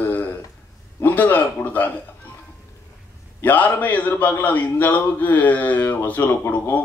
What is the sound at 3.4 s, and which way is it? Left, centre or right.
A man's voice, left.